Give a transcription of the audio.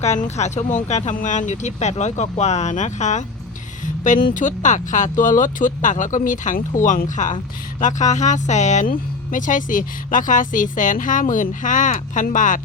กันค่ะ ชั่วโมงการทำงานอยู่ที่ 800 กว่าๆนะคะ เป็นชุดตักค่ะ ตัวรถชุดตักแล้วก็มีถังถ่วงค่ะ ราคา 500,000 ไม่ใช่สิ ราคา 455,000 บาท